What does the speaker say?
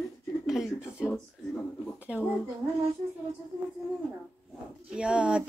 ཐ་ལི་འདི་ཚུ་ཏེ་ཡ།